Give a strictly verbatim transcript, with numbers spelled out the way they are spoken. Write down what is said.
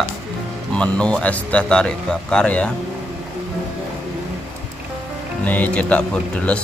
Menu es teh tarik bakar ya. Ini cetak borderless.